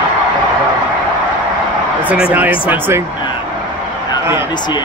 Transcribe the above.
It's an Italian fencing. Out there this year.